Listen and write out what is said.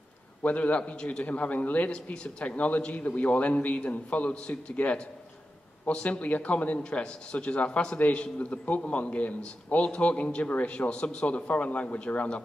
Whether that be due to him having the latest piece of technology that we all envied and followed suit to get, or simply a common interest, such as our fascination with the Pokemon games, all talking gibberish or some sort of foreign language around our